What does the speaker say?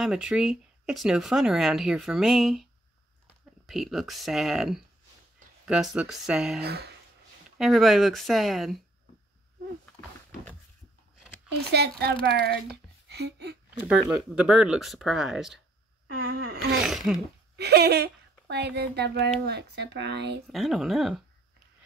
I'm a tree. It's no fun around here for me. Pete looks sad. Gus looks sad. Everybody looks sad. He said the bird. The bird looks surprised. Why did the bird look surprised? I don't know.